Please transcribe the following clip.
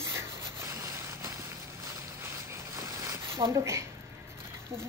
완벽해.